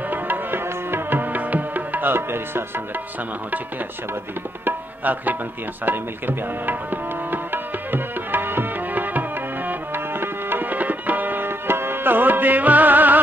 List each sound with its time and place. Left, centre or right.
0.1 s music: right
4.6 s tabla: right